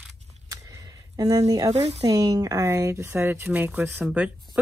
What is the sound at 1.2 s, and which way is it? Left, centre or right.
Speech, right.